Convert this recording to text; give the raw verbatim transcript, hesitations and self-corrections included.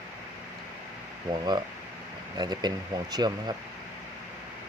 ห่วงก็ น่าจะเป็นห่วงเชื่อมนะครับ